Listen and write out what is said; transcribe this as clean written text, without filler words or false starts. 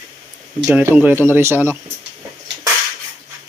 Ganitong ganito na rin sa ano.